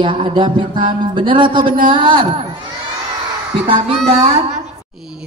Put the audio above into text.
Ada vitamin, benar atau benar? Vitamin dan iya.